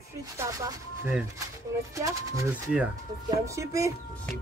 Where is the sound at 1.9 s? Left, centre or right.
Centre.